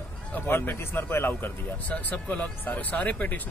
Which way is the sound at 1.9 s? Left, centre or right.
Left.